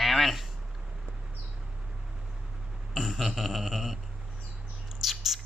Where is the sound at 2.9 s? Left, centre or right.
Centre.